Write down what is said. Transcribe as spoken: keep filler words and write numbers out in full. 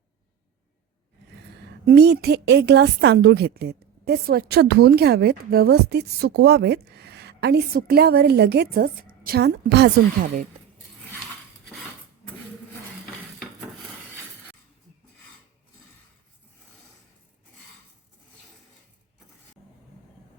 मी इथे एक ग्लास तांदूळ घेतलेत. ते स्वच्छ धुवून घ्यावेत, व्यवस्थित सुकवावेत आणि सुकल्यावर लगेचच छान भाजून घ्यावेत.